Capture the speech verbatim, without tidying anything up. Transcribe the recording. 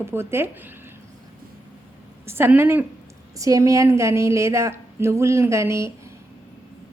పోతే సన్నని సేమియాని కానీ లేదా నువ్వులను కానీ.